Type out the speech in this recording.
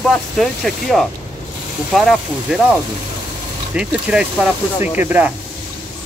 Bastante aqui, ó, o parafuso. Heraldo, tenta tirar esse parafuso sem quebrar.